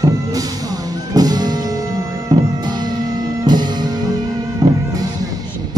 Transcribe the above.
Gate cars are marching towards Arami Beach, are heading back direction.